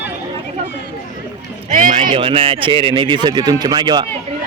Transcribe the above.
मागे वा ना, चेहरे नाही दिसत आहे तुमचे, मागे वा.